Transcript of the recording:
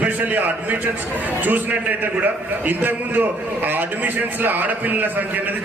Especially admissions చూసినట్టయితే కూడా ఇంతకుముందు ఆ అడ్మిషన్స్ లో ఆడపిల్లల సంఖ్య అనేది.